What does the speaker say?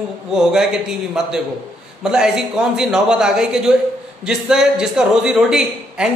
वो हो गए कि टीवी मत देखो? मतलब ऐसी कौन सी नौबत आ गई कि जो जिससे जिसका रोजी रोटी।